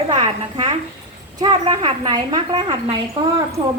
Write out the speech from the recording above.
บาทนะคะ ชอบรหัสไหนมักรหัสไหนก็โทร